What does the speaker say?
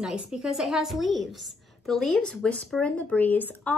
Nice because it has leaves. The leaves whisper in the breeze.